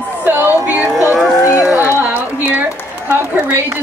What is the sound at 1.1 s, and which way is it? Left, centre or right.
Speech, centre.